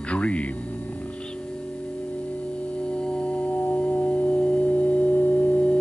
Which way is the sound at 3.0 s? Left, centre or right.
Left.